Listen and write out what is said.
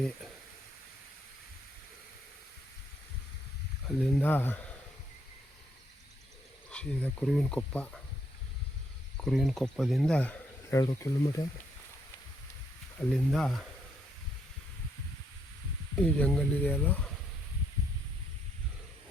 ಅಲ್ಲಿಂದ ಸೀದಾ ಕುರುವಿನಕೊಪ್ಪ, ಕುರುವಿನಕೊಪ್ಪದಿಂದ 2 ಕಿಲೋಮೀಟರ್. ಅಲ್ಲಿಂದ ಈ ಜಂಗಲ್ ಇದೆಯಲ್ಲ.